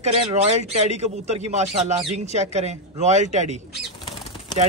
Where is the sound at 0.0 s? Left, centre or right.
Centre.